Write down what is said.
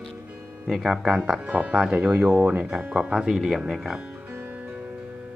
นี่ครับการตัดขอบผ้าจะโยโย่เนี่ยครับขอบผ้าสี่เหลี่ยมเนี่ยครับ